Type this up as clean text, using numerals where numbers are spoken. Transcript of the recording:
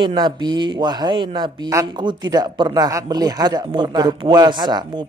Nabi, wahai Nabi, aku tidak pernah melihatmu berpuasa.